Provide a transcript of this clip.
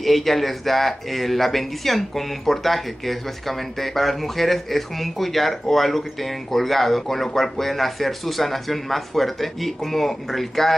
Ella les da la bendición con un portaje, que es básicamente para las mujeres es como un collar o algo que tienen colgado, con lo cual pueden hacer su sanación más fuerte y como un relicario.